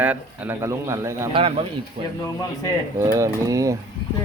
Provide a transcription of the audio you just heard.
อันนั้นก็ลงนั่นเลยครับ ถ้านั้นบ่มีอีก เทียบนงเมืองเซ่ เออ มี